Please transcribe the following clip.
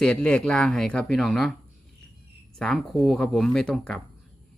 ษเลขล่างให้ครับพี่น้องเนาะ สามคู่ครับผมไม่ต้องกลับ